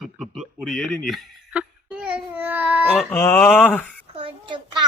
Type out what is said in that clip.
우리 예린이. 어. 구독과.